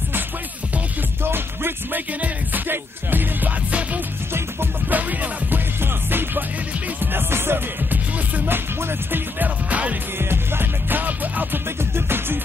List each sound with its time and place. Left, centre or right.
1.2 s music: right
4.3 s music: right
9.7 s music: right
10.1 s music: right
11.8 s music: right